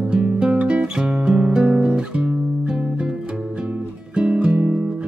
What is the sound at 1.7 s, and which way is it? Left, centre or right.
Guitar, right.